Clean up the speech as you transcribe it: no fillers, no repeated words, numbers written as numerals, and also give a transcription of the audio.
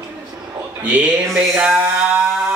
Bien, Vega.